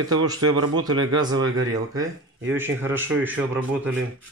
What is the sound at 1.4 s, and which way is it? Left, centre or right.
Speech, right.